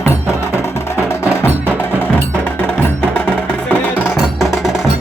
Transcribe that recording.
सगळ्या.